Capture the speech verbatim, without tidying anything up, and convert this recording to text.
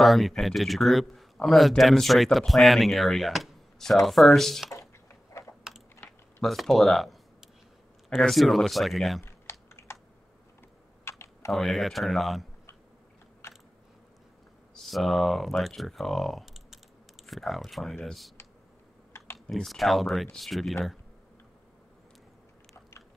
Army Pant Digigroup. I'm going to demonstrate the planning area. So first, let's pull it up. I gotta see what it looks like again. Oh wait, I gotta turn it on. So electrical, forgot which one it is. I think it's calibrate distributor.